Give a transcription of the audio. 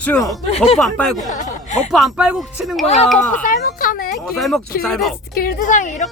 버프 안 빨고, 버프 안 빨고 치는 거야. 아, 버프 쌀먹하네. 어, 쌀먹 좀, 쌀먹. 길드장이 이렇게.